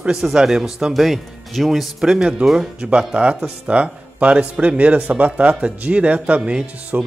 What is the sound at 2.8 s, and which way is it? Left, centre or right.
Speech, right.